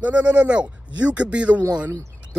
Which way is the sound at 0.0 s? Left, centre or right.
Centre.